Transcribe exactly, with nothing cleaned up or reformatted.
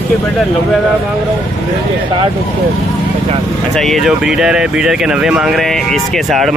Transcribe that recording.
बेटा नब्बे हज़ार मांग रहा हूँ, इसके साठ, उसके पचास। अच्छा, ये जो ब्रीडर है, ब्रीडर के नब्बे मांग रहे हैं, इसके साठ।